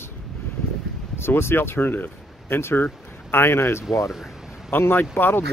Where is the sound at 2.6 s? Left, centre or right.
Left.